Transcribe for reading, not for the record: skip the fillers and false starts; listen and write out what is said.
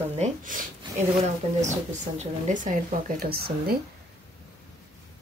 ఉంది. ఇది కూడా ఓపెన్ చేసి చూపిస్తాను చూడండి. సైడ్ పాకెట్ వస్తుంది.